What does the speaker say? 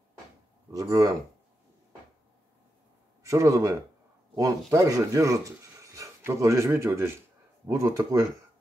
Забиваем. Все, родные. Он также держит, только вот здесь, видите, вот здесь будет вот такой.